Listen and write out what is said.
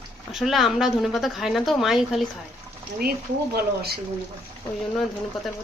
আসলে আমরা ধনেপাতা খাই না তো, মাই খালি খায়। আমি খুব ভালোবাসি ধনেপাতা। ওই জন্য ধনেপাতার।